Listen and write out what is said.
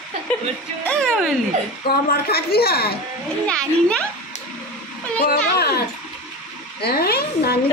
কবার খাটি হয়। নানি না? কবার? হ্যাঁ, নানি।